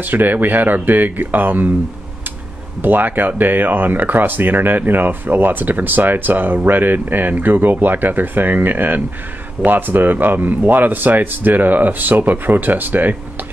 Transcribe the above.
Yesterday we had our big blackout day on across the internet. You know, lots of different sites, Reddit and Google blacked out their thing, and a lot of the sites did a SOPA protest day.